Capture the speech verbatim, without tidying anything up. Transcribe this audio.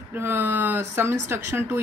uh, some instruction to.